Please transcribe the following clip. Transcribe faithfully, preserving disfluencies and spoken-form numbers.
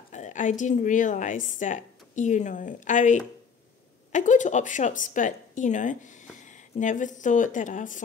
I didn't realize that, you know, I I go to op shops, but, you know, never thought that I'll